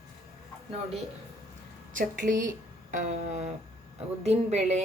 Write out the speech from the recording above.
ನೋಡಿ, ಚಕ್ಲಿ, ಉದ್ದಿನಬೇಳೆ.